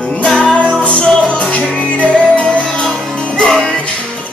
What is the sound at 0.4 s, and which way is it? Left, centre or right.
Music, left.